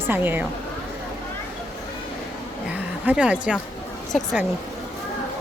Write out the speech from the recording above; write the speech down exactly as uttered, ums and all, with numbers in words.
상이에요. 야, 화려하죠? 색상이.